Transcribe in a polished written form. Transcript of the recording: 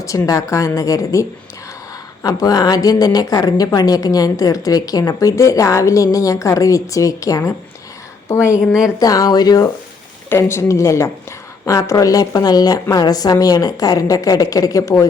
കുറച്ചുണ്ടാക്കാമെന്ന് കരുതി. അപ്പോൾ ആദ്യം തന്നെ കറിന്റെ പണിയൊക്കെ ഞാൻ തീർത്ത് വെക്കുകയാണ്. അപ്പോൾ ഇത് രാവിലെ തന്നെ ഞാൻ കറി വെച്ച് വെക്കുകയാണ്. അപ്പോൾ വൈകുന്നേരത്തെ ആ ഒരു ടെൻഷൻ ഇല്ലല്ലോ. മാത്രമല്ല ഇപ്പോൾ നല്ല മഴ സമയമാണ്, കറണ്ടൊക്കെ ഇടയ്ക്കിടയ്ക്ക് പോയി.